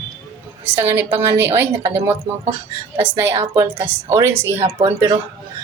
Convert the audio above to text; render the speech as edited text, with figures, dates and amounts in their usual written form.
Sa ngani pangani oy, nakalimot man ko. Tas nay apple, tas orange gihapon, pero.